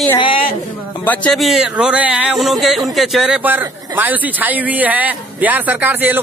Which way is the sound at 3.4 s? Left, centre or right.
Right.